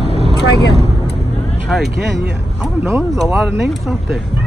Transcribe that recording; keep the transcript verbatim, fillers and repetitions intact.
Try again. Try again, yeah. I don't know, there's a lot of names out there.